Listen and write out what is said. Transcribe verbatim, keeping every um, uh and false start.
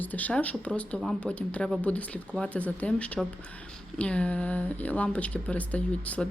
Дешевшу, просто вам потім треба буде слідкувати за тим, щоб лампочки перестають слабіти.